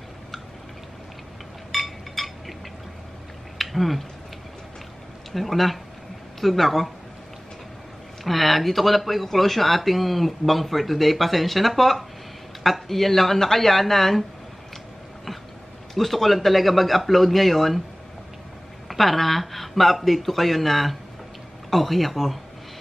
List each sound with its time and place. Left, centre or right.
1.7 s clink: centre
3.5 s a sound: centre
5.3 s speech: centre
8.2 s speech: centre
15.9 s speech: centre
18.9 s speech: centre